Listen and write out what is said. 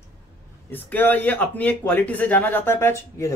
इसके ये अपनी एक क्वालिटी से जाना जाता है पैच। ये।